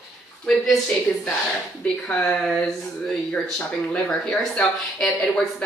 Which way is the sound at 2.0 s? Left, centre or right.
Centre.